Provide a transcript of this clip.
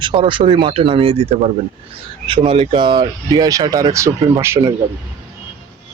সরাসরি মাঠে নামিয়ে দিতে পারবেন। সোনালিকা DI 60 RX supreme ভার্সনের গাড়ি।